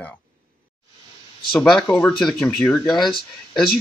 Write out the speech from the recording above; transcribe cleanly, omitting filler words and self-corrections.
So back over to the computer, guys. As you